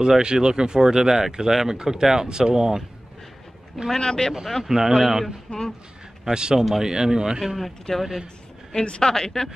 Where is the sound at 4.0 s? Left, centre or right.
Left.